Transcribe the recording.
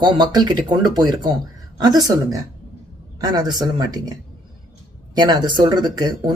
மக்கள்கிட்ட கொண்டு போயிருக்கோம், அதை சொல்லுங்க. ஆனால் அதை சொல்ல மாட்டீங்க. ஏன்னா அதை சொல்றதுக்கு.